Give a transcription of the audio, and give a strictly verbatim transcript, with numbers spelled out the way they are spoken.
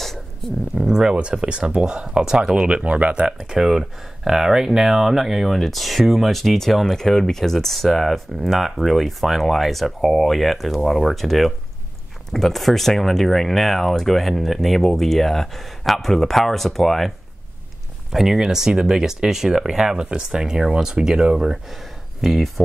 Relatively simple. I'll talk a little bit more about that in the code. Uh, right now, I'm not gonna go into too much detail in the code because it's uh, not really finalized at all yet. There's a lot of work to do. But the first thing I'm gonna do right now is go ahead and enable the uh, output of the power supply. And you're gonna see the biggest issue that we have with this thing here once we get over the